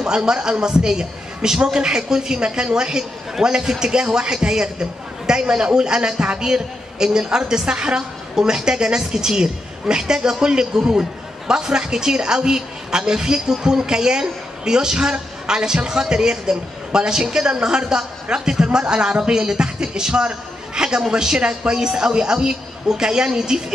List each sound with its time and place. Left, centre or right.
0.0 s a man's voice: centre